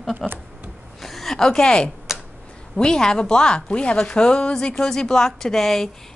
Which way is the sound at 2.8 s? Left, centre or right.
Centre.